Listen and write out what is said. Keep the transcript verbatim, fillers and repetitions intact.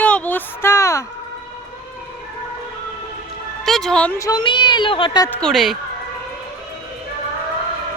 অবস্থা তো ঝমঝমিয়ে এলো হঠাৎ করে।